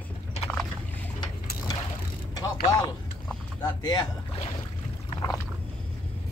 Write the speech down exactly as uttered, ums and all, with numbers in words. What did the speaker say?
Robalo da terra.